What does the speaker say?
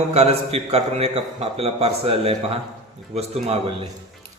कालच फ्लिपकार्टवरून एक आपल्याला पार्सल आलेलं आहे. पहा, एक वस्तू मागवलेली आहे.